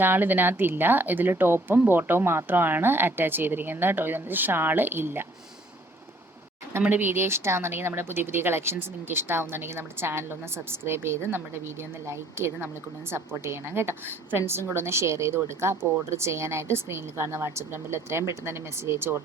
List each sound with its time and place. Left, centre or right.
0.0 s speech: right
6.8 s speech: right